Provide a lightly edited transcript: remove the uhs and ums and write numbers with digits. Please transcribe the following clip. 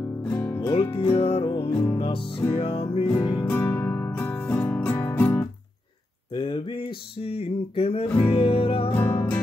Voltearon hacia mí. Te vi sin que me viera.